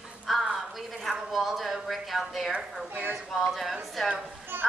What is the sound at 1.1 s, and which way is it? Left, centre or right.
A woman's voice, centre.